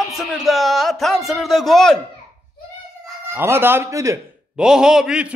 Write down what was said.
Tam sınırda, tam sınırda gol. Ama daha bitmedi. Daha bitmedi.